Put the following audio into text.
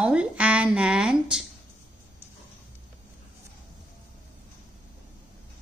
Owl, an ant.